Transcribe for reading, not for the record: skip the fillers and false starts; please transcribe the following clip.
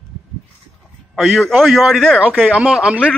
Are you? Oh, you're already there. Okay, I'm literally.